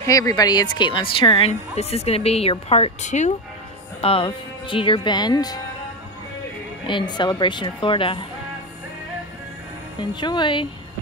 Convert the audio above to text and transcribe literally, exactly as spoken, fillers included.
Hey everybody, it's Caitlin's turn. This is gonna be your part two of Jeater Bend in Celebration, Florida. Enjoy.